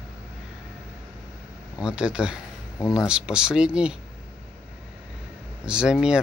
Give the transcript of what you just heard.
Вот это у нас последний замер.